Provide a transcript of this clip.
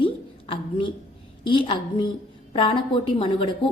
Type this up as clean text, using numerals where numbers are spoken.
అగ్ని. ఈ అగ్ని ప్రాణకోటి మనుగడకు